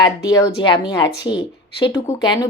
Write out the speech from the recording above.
বাদ দিয়েও যে আমি আছি সেটুকু কেন?